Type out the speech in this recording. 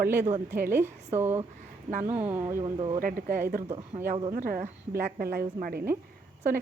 ಒಳ್ಳೆಯದು ಅಂಥೇಳಿ. ಸೊ ನಾನು ಈ ಒಂದು ರೆಡ್ ಇದ್ರದ್ದು ಯಾವುದು ಅಂದ್ರೆ ಬ್ಲ್ಯಾಕ್ ಬೆಲ್ಲ ಯೂಸ್ ಮಾಡೀನಿ. ಸೊ.